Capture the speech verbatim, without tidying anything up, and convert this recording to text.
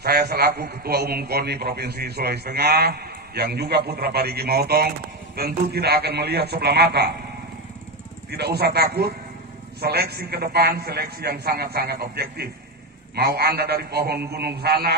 Saya selaku Ketua Umum KONI Provinsi Sulawesi Tengah, yang juga putra Parigi Moutong, tentu tidak akan melihat sebelah mata. Tidak usah takut, seleksi ke depan seleksi yang sangat-sangat objektif. Mau Anda dari pohon gunung sana,